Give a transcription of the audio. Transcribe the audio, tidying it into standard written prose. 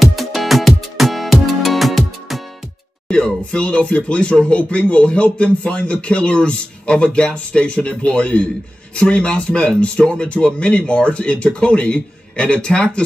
Philadelphia police are hoping will help them find the killers of a gas station employee. Three masked men storm into a mini-mart in Tacony and attack the